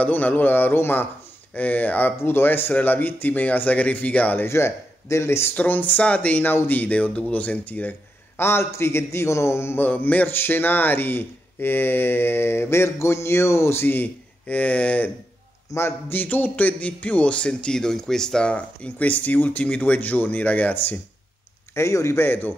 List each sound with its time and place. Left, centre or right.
0.0 s speech: left
1.5 s a man's voice: left
4.5 s a man's voice: left
5.5 s a man's voice: left
8.4 s a man's voice: left
9.8 s a man's voice: left
13.8 s speech: left
15.7 s a man's voice: left
16.1 s a man's voice: left
21.7 s a man's voice: left
22.2 s speech: left